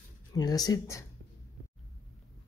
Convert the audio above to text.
Yeah, that's it.